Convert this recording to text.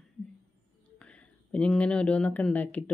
പിന്നെ ഇങ്ങനെ ഓരോന്നൊക്കെ ഉണ്ടാക്കിയിട്ട്.